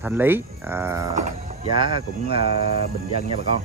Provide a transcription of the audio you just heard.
Thanh lý, giá cũng bình dân nha bà con.